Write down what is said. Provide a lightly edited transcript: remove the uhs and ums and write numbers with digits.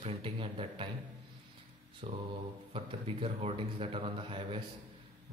Printing at that time. So for the bigger hoardings that are on the highways,